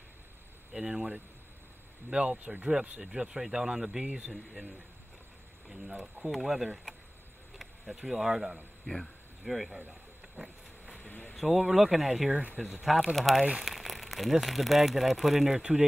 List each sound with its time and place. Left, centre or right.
0.7 s speech: centre
3.0 s speech: centre
5.9 s speech: centre
8.8 s speech: centre
10.3 s vehicle: centre
11.1 s a sound: left
11.6 s speech: centre